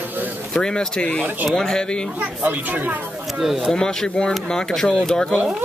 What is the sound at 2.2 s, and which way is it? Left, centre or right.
Speech, right.